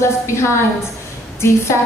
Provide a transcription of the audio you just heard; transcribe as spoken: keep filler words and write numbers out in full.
Left behind, de facto.